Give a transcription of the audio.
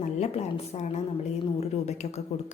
നല്ല പ്ലാന്റ്സാണ് നമ്മൾ ഈ 100 രൂപയ്ക്കൊക്കെ കൊടുക്കുന്നത്.